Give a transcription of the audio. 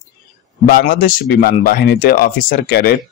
বাংলাদেশ বিমান বাহিনীতে officer cadet.